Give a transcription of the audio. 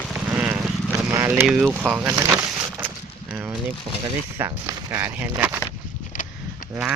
เรามารีวิวของกันนะครับ วันนี้ผมก็ได้สั่งการ์ดแฮนด์จาก ร้า